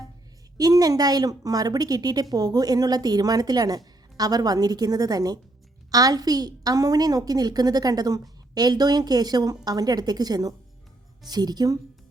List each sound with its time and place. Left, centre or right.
0.5 s a woman's voice: right